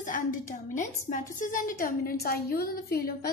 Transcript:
And determinants. Matrices and determinants are used in the field of